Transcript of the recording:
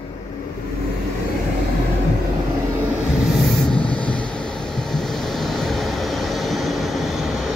(no speech)